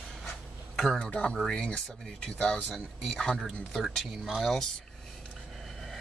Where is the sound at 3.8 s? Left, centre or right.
Centre.